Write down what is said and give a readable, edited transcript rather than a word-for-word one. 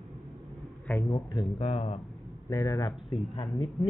ใครงบถึงก็ในระดับ 4,000 นิด